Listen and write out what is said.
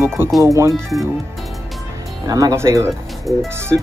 A quick little 1-2. And I'm not gonna say it was a super